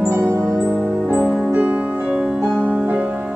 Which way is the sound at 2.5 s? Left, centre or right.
Right.